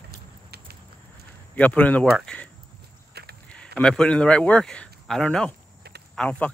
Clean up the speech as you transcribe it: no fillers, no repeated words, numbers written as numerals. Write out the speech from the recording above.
You got to put in the work. Am I putting in the right work? I don't know. I don't fucking